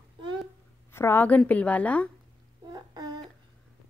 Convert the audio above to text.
Frog అని పిలవాలా?